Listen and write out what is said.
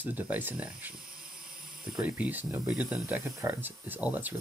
The device in action. The gray piece, no bigger than a deck of cards, is all that's really.